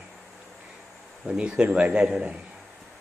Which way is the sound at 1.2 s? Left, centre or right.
Centre.